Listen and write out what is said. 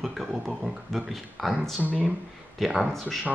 Rückeroberung wirklich anzunehmen, dir anzuschauen.